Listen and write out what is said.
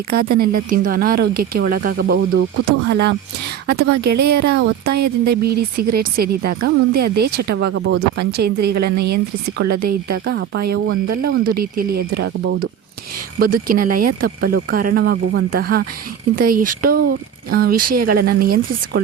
ಬೇಕಾದನ್ನೆಲ್ಲ ತಿಂದು ಅನಾರೋಗ್ಯಕ್ಕೆ ಒಳಗಾಗಬಹುದು. ಕುತೂಹಲ ಅಥವಾ ಗೆಳೆಯರ ಒತ್ತಾಯದಿಂದ ಬೀಡಿ, ಸಿಗರೇಟ್ ಸೇದಿದಾಗ ಮುಂದೆ ಅದೇ ಚಟವಾಗಬಹುದು. ಪಂಚೇಂದ್ರಿಯಗಳನ್ನು ನಿಯಂತ್ರಿಸಿಕೊಳ್ಳದೇ ಇದ್ದಾಗ ಅಪಾಯವು ಒಂದಲ್ಲ ಒಂದು ರೀತಿಯಲ್ಲಿ ಎದುರಾಗಬಹುದು. ಬದುಕಿನ ಲಯ ತಪ್ಪಲು ಕಾರಣವಾಗುವಂತಹ ಇಂಥ ಎಷ್ಟೋ ವಿಷಯಗಳನ್ನು ನಿಯಂತ್ರಿಸಿಕೊಳ್ಳ.